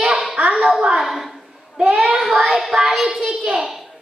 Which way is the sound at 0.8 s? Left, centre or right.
Right.